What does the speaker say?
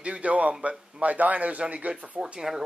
Do them, but my dyno's only good for 1,400